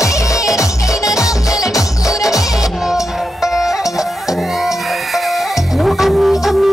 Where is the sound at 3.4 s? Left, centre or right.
Centre.